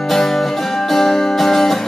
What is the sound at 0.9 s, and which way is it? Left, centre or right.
Music, centre.